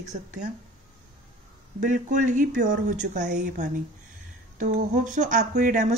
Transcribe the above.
देख सकते हैं, बिल्कुल ही प्योर हो चुका है ये पानी। तो होप सो आपको ये डेमो।